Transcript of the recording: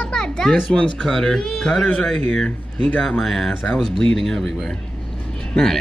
This one's Cutter. Cutter's right here. He got my ass. I was bleeding everywhere. Not